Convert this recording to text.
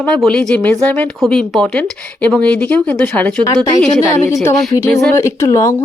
সময় বলি যে মেজারমেন্ট খুবই ইম্পর্টেন্ট, এবং এইদিকেও কিন্তু 14.5তেই এসে দাঁড়িয়েছে। আমি কিন্তু আমার ভিডিওগুলো একটু লং।